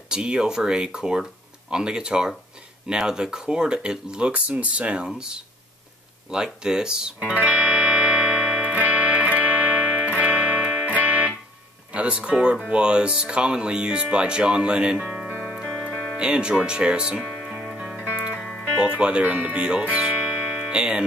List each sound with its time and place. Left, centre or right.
0.1 s speech: centre
5.0 s speech: centre
6.3 s music: centre
8.7 s music: right
11.9 s speech: right
15.5 s music: centre
17.2 s music: centre
17.7 s music: centre
18.8 s speech: centre